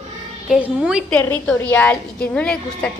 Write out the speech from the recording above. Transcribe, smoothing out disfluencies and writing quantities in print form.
Que es muy territorial y que no le gusta que